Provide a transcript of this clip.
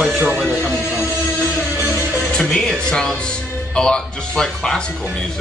Quite sure where they're coming from. To me, it sounds a lot just like classical music.